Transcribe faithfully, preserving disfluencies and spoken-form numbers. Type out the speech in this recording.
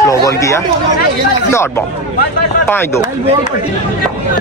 लो ball किया, dot ball, पाँच दो।